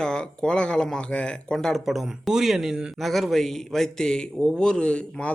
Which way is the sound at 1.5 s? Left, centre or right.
Centre.